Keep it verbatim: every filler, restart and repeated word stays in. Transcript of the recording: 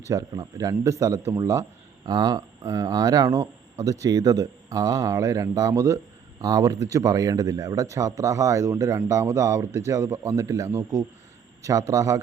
ചേർക്കണം. രണ്ട് സ്ഥലത്തുമുള്ള ആ ആരാണോ അത് ചെയ്തത് ആ ആളെ രണ്ടാമത് ആവർത്തിച്ച് പറയേണ്ടതില്ല. ഇവിടെ ഛാത്രാഹ ആയതുകൊണ്ട് രണ്ടാമത് ആവർത്തിച്ച് അത് വന്നിട്ടില്ല. നോക്കൂ, ഛാത്രാഹ.